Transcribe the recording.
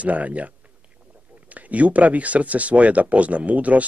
Znanja. I upravih srce svoje da pozna mudrost.